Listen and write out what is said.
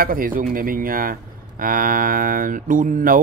Có thể dùng để mình đun nấu.